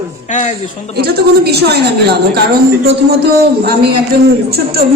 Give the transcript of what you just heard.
এটা তো কোনো বিষয় না মিলানো, কারণ প্রথমত আমি একজন ছোট্ট।